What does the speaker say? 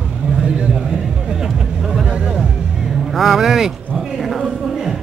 Ha, mana ni?